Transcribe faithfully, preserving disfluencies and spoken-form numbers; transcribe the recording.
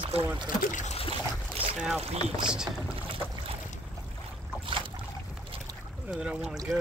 Blowing from the southeast. I don't know that I want to go.